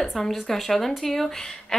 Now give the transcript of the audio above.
So I'm just gonna show them to you.